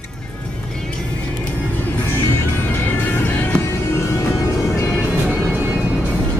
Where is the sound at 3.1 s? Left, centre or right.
Left.